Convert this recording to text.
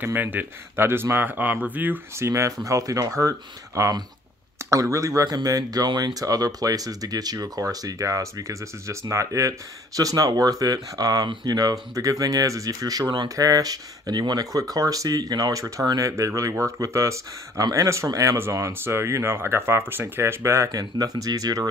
Recommend it. That is my review. C-Man from Healthy Don't Hurt. I would really recommend going to other places to get you a car seat, guys, because this is just not it. It's just not worth it. You know, the good thing is if you're short on cash and you want a quick car seat, you can always return it. They really worked with us. And it's from Amazon. So, you know, I got 5% cash back, and nothing's easier to